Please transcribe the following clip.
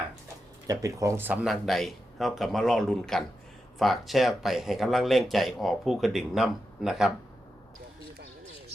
จะเป็นของสำนักใดเฮากับมาล่อลุ้นกัน ฝากแชร์ไปให้กำลังแรงใจออกผู้กระดึงน้ำนะครับ